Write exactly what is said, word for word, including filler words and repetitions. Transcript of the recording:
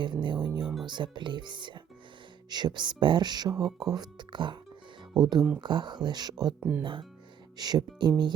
Дивний у ньому заплівся, щоб з першого ковтка у думках лиш одна, щоб ім'я.